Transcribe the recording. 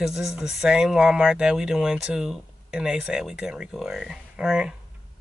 Because this is the same Walmart that we done went to and they said we couldn't record, right?